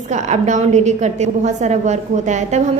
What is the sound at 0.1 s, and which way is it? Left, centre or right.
A woman's voice, right.